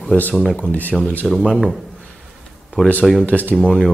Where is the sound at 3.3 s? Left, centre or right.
Left.